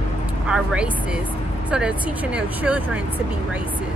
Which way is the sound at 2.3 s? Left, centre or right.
Centre.